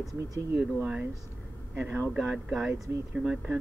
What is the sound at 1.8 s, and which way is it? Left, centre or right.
Speech, right.